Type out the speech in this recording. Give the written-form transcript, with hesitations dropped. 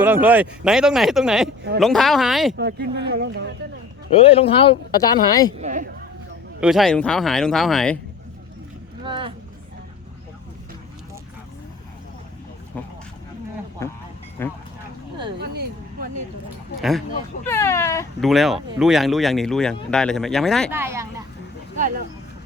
ร่องรอยไหนตรงไหนตรงไหนรองเท้าหาย กินไปแล้วรองเท้า เอ้ยรองเท้าอาจารย์หาย เออใช่รองเท้าหายรองเท้าหาย ฮะ ดูแล้วรู้ยังรู้ยังนี่รู้ยังได้เลยใช่ไหมยังไม่ได้ ได้ยังเนี่ย ได้แล้ว